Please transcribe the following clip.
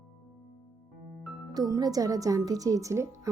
তোমরা যারা জানতে চেয়েছিলে।